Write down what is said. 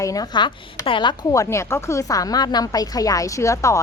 นะคะ แต่ละขวดเนี่ยก็คือสามารถนำไปขยายเชื้อต่อ